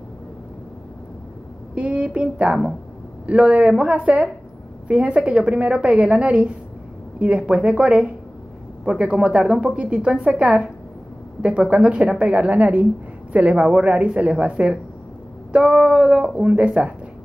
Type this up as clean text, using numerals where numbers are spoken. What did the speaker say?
Y pintamos. Lo debemos hacer, fíjense que yo primero pegué la nariz y después decoré, porque como tarda un poquitito en secar, después cuando quieran pegar la nariz se les va a borrar y se les va a hacer todo un desastre.